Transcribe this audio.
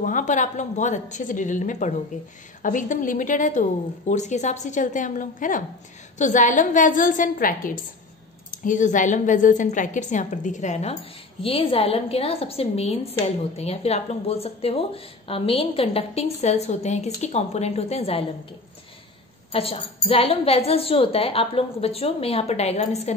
वहां पर आप लोग बहुत अच्छे से डिटेल में पढ़ोगे। अभी एकदम लिमिटेड है तो कोर्स के हिसाब से चलते हैं हम लोग, है ना। तो xylem vessels and tracheids, ये जो xylem vessels and tracheids यहाँ पर दिख रहा है ना, ये जाइलम के ना सबसे मेन सेल होते हैं, या फिर आप लोग बोल सकते हो main conducting sales होते हैं। किसके कंपोनेंट होते हैं? जाइलम के। अच्छा, जाइलम वेजल्स जो होता है, आप लोगों को बच्चों मैं यहाँ पर डायग्राम इसका